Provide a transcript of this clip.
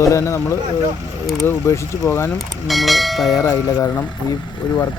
അതുപോലെ തന്നെ നമ്മൾ ഇത് ഉപേക്ഷിച്ച് പോകാനും നമ്മൾ തയ്യാറായില്ല. കാരണം ഈ ഒരു വർക്ക്.